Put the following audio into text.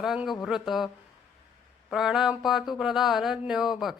प्राणां पातु प्रधानज्ञो.